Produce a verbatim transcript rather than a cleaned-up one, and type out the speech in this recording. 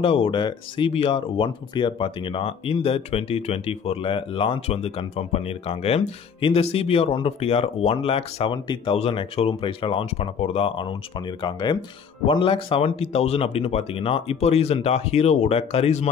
ஹோண்டாவோட CPR one fifty R பார்த்தீங்கன்னா இந்த twenty twenty ஃபோரில் லான்ச் வந்து கன்ஃபார்ம் பண்ணியிருக்காங்க. இந்த C B R one fifty R one lakh seventy thousand ex-showroom ப்ரைஸில் லான்ச் பண்ண போகிறதா அனௌன்ஸ் பண்ணியிருக்காங்க. One lakh seventy thousand அப்படின்னு பார்த்தீங்கன்னா இப்போ ரீசெண்டாக ஹீரோவோட கரிஸ்மா.